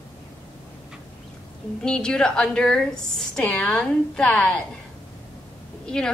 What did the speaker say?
Need you to understand that, you know,